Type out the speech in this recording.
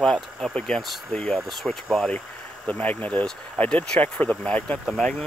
Flat up against the switch body, the magnet is. I did check for the magnet. The magnet